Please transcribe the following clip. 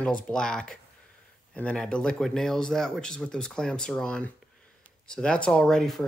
Handles black, and then I had to liquid nails that, which is what those clamps are on. So that's all ready for